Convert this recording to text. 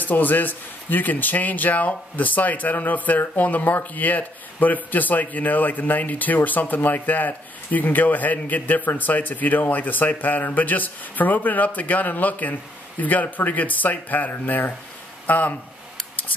Pistols is you can change out the sights. I don't know if they're on the market yet, but if just like, you know, like the 92 or something like that, you can go ahead and get different sights if you don't like the sight pattern. But just from opening up the gun and looking, you've got a pretty good sight pattern there. It's